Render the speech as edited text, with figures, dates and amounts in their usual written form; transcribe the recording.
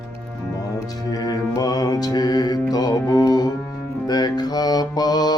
মাঝে মাঝে তব দেখা।